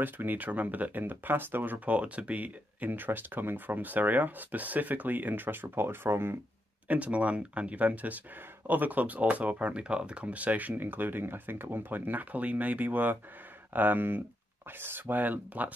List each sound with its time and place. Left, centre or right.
0.0 s speech: right
6.9 s speech: right